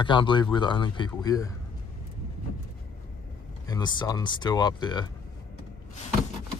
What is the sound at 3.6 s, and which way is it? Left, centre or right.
Speech, centre.